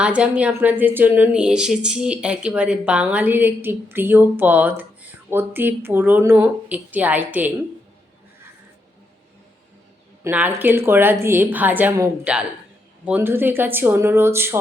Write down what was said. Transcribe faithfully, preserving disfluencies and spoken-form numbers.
আজ আমি আপনাদের জন্য নিয়ে এসেছি একেবারে বাঙালির একটি প্রিয় পদ, অতি পুরনো একটি আইটেম, নারকেল কোড়া দিয়ে ভাজা মুগ ডাল। বন্ধুদের কাছে অনুরোধ।